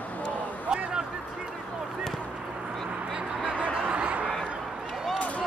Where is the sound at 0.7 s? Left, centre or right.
Right.